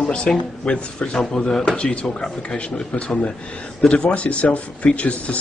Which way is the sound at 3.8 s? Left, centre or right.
Left.